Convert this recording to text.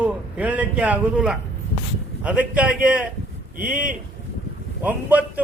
ಹೇಳಲಿಕ್ಕೆ ಆಗುವುದಿಲ್ಲ. ಅದಕ್ಕಾಗಿ ಈ 9.